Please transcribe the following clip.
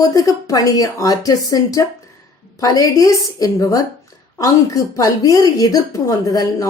போதக பணியை ஆற்ற சென்ற பலேடியஸ் என்பவர் அங்கு பல்வேறு எதிர்ப்பு வந்ததால்